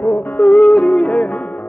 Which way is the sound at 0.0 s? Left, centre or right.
Left.